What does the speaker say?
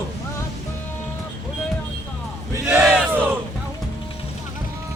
महात्मा फुले यांचा विजय असो. शाहू.